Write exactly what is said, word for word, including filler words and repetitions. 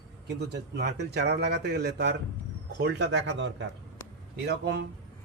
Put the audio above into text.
কিন্তু নারকেল চারা লাগাতে গেলে তার খোলটা দেখা দরকার। এরকম।